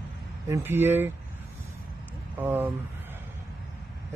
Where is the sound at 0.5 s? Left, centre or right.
Centre.